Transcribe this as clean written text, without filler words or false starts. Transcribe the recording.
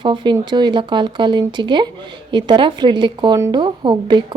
Half ಇಂಚು ಇಲ್ಲ ಕಾಲು ಕಾಲು ಇಂಚಿಗೆ ಈ ಥರ ಫ್ರಿಲ್ ಇಕ್ಕೊಂಡು ಹೋಗಬೇಕು.